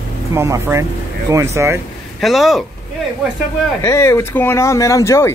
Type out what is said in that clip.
Come on, my friend. Go inside. Hello. Hey, what's up, man? Hey, what's going on, man? I'm Joey.